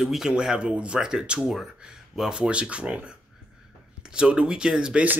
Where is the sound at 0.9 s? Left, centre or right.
Centre.